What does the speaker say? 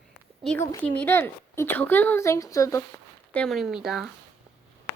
이건 비밀은 이 적외선 센서 때문입니다.